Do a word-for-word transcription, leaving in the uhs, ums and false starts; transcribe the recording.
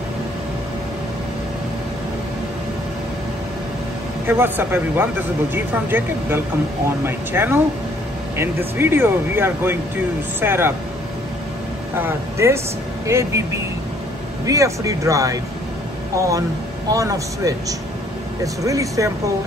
Hey, what's up everyone, this is Baljeet from J K. Welcome on my channel. In this video, we are going to set up uh, this A B B V F D drive on on-off switch. It's really simple.